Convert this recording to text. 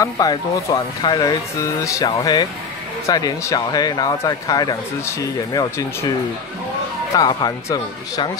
300多转开了一只小黑，再连小黑，然后再开两只七，也没有进去大盘正五。想。